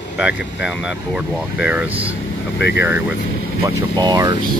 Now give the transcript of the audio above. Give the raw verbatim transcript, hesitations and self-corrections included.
Back down that boardwalk there is a big area with a bunch of bars.